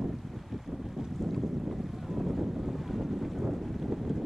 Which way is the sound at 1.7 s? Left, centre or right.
Centre.